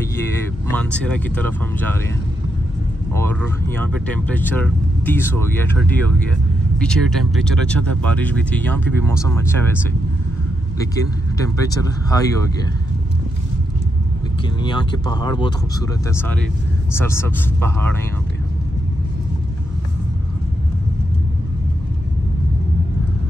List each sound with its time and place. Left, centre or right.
0.7 s speech: centre
3.1 s speech: centre
11.6 s speech: centre
14.6 s speech: centre